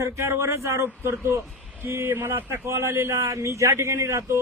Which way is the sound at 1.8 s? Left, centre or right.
Right.